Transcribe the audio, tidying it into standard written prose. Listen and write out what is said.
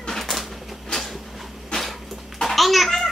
Ay na.